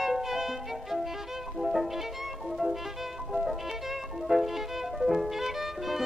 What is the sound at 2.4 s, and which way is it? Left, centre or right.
Music, centre.